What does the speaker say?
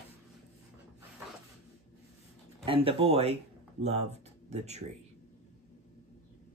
And the boy loved the tree.